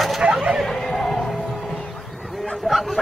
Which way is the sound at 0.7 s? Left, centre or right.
Centre.